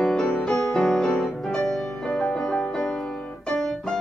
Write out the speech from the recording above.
(no speech)